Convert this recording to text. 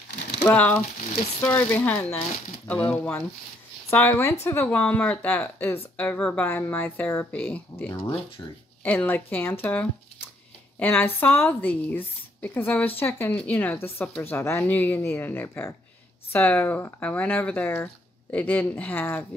Well, the story behind that, a little one. So I went to the Walmart that is over by my therapy. Oh, the real tree. In Lecanto. And I saw these because I was checking, you know, the slippers out. I knew you needed a new pair. So I went over there. They didn't have